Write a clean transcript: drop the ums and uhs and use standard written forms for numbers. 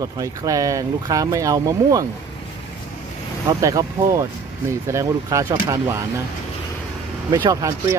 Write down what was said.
ดหอยแครงลูกค้าไม่เอามะม่วง เอาแต่ข้าวโพดนี่แสดงว่าลูกค้าชอบทานหวานนะ ไม่ชอบทานเปรี้ยว